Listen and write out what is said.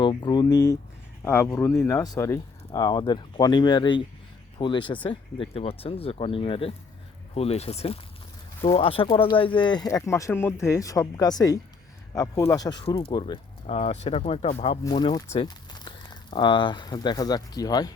ব্রুনি না, সরি, আমাদের কনিমিয়ারেই ফুল এসেছে। দেখতে পাচ্ছেন যে কনিমিয়ারে ফুল এসেছে। তো আশা করা যায় যে এক মাসের মধ্যে সব গাছেই ফুল আসা শুরু করবে, সেরকম একটা ভাব মনে হচ্ছে। দেখা যাক কি হয়।